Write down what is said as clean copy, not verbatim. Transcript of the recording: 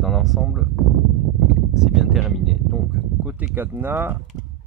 Dans l'ensemble, c'est bien terminé. Donc côté cadenas,